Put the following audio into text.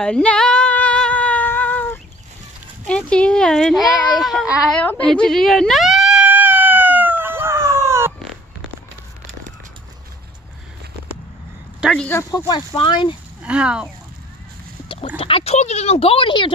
No! Into the unknown. Hey, I don't think Into the unknown. Daddy, you gonna poke my spine? Ow. I told you to don't go in here.